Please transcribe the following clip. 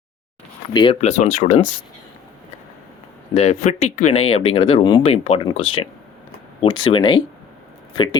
Dear plus one students, இந்த Fittig வினை அப்படிங்கிறது ரொம்ப இம்பார்ட்டன்ட் கொஸ்டின். உட்ஸ் வினை, ஃபிட்டிக்.